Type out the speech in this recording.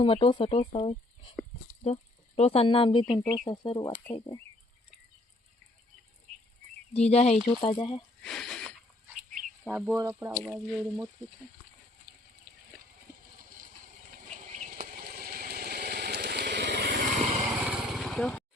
ટોસો ટોસા હોય. જો ટોસાનું નામ લીધું ને ટોસા શરૂઆત થઈ ગઈ. જી જાહે એ જોતા જાહે. આ બોર અપડાવવા એવડી મોટી છે. જો.